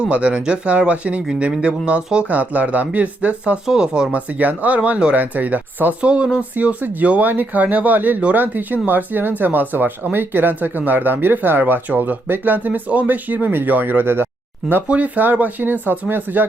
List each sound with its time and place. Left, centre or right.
0.0 s speech: centre
4.1 s speech: right
14.8 s speech: right